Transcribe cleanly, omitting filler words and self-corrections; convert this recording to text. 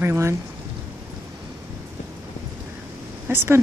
Everyone. I spent